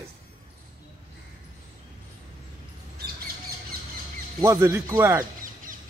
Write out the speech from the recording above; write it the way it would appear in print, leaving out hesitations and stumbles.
Was required.